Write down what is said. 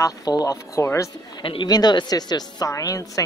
Half full, of course. And even though it says there's sign saying